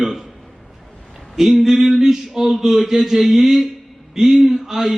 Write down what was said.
İndirilmiş olduğu geceyi 1000 ay.